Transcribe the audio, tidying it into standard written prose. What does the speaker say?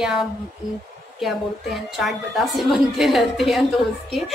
क्या बोलते हैं, चाट बतासे बनते रहते हैं तो उसके।